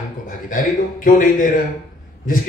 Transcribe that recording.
को भागीदारी दो, क्यों नहीं दे रहे हो? जिसकी।